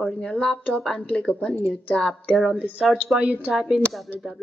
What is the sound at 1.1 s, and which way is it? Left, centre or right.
Speech, left.